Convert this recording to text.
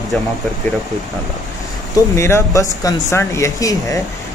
जमा करके रखो, इतना लाख। तो मेरा बस कंसर्न यही है।